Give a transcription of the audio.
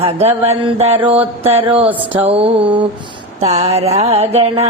భగవందరోత్తరోష్ఠౌ తారాగణ.